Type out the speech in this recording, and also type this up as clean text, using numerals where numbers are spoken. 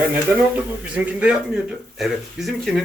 Ya neden oldu bu? Bizimkinde yapmıyordu. Evet, bizimkinin.